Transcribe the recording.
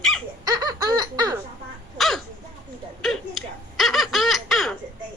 切。沙巴，特别是亚庇的旅游业者，要积极的做好准备。